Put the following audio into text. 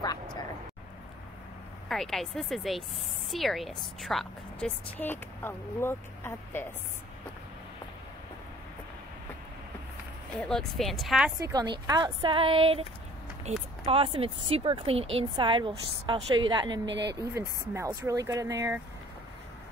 Raptor. All right, guys, this is a serious truck. Just take a look at this. It looks fantastic on the outside. It's awesome. It's super clean inside. I'll show you that in a minute. It even smells really good in there.